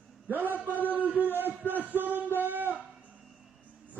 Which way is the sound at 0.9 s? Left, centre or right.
Right.